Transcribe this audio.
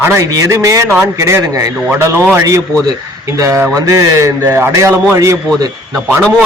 ஆனா இது எதுவுமே நான் கிடையாதுங்க. இந்த உடலும் அழிய போகுது, இந்த வந்து இந்த அடையாளமும் அழிய போகுது, இந்த பணமும்.